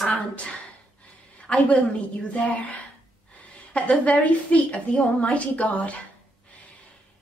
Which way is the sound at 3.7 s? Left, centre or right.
Left.